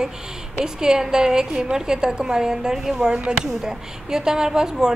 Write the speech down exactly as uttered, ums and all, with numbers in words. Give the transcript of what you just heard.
इसके अंदर एक लिमिट के तक हमारे अंदर ये वर्ड मौजूद है। ये होता है हमारे पास वर्ड।